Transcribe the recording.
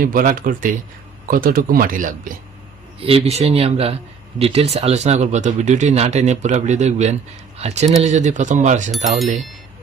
ভরাট করতে কতটুকু মাটি লাগবে, এই বিষয় নিয়ে আমরা ডিটেলস আলোচনা করব। তো ভিডিওটি না টেনে পুরো ভিডিও দেখবেন। আর চ্যানেলে যদি প্রথমবার আসেন তাহলে